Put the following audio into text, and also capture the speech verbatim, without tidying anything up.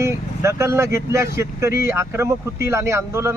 दखल न घेतल्यास शेतकरी आक्रमक होतील आणि आंदोलन.